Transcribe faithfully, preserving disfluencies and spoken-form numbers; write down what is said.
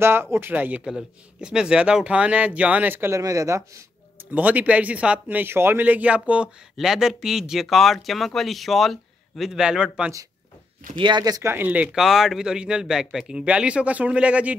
उठ रहा है ये कलर, इसमें ज़्यादा उठान है, जान है इस कलर में ज़्यादा। बहुत ही प्यारी सी साथ में शॉल मिलेगी आपको, लेदर पीच जेकार्ड चमक वाली shawl with velvet पंच। ये आ गया इसका inlay card with original bag packing। बयालीस सौ का सूट मिलेगा जी।